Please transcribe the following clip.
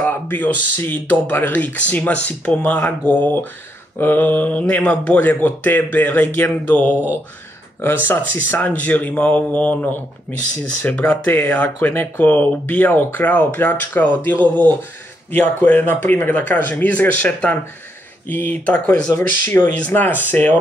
Bio si dobar lik, svima si pomagao, nema boljeg od tebe, legendo, sad si s anđelima, ovo ono. Mislim se, brate, ako je neko ubijao, krao, pljačkao, dilovo, i ako je, na primjer, da kažem, izrešetan i tako je završio i zna se.